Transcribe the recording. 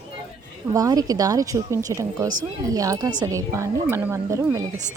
వారికి దారి చూపించడం కోసం ఈ ఆకాశ దీపాన్ని మనం అందరం వెలిగిస్తాం.